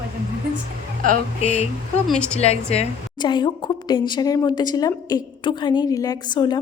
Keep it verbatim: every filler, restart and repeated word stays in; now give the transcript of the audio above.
ওকে, খুব মিষ্টি লাগছে। যাই হোক, খুব টেনশনের মধ্যে ছিলাম, একটুখানি রিল্যাক্স হলাম।